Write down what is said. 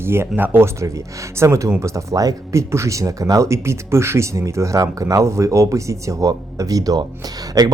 Є на острові. Саме тому постав лайк, підпишися на канал і підпишися на мій телеграм-канал в описі цього відео. Як